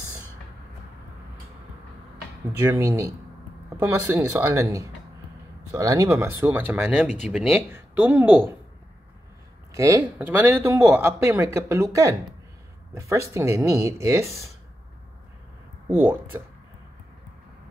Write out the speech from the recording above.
Germinate. Apa maksud ni soalan ni? Soalan ni bermaksud macam mana biji benih tumbuh. Okay, macam mana dia tumbuh? Apa yang mereka perlukan? The first thing they need is water.